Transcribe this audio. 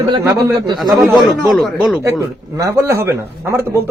না বললে বলুক বলুক বলুক। না বললে হবে না, আমার তো বলতে।